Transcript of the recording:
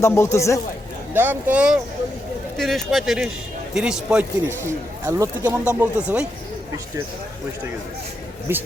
দাম বলতেছে? দাম তো 30-35। 30-35। আর লতি কেমন দাম বলতেছে ভাই? 20 টাকা, 25 টাকা। 20।